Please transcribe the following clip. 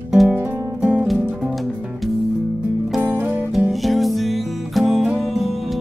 You think.